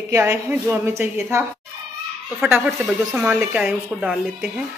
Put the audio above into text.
लेके आए हैं जो हमें चाहिए था, तो फटाफट से भाई जो सामान लेके आए हैं उसको डाल लेते हैं।